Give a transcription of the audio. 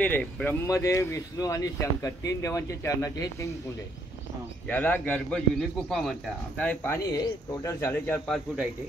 आहे ब्रह्मदेव, विष्णू आणि शंकर, तीन देवांच्या चरणाचे हे तीन कुंड आहे. याला गर्भयोनी गुफा म्हणतात. आता हे पाणी आहे टोटल 4.5-5 फूट आहे ते.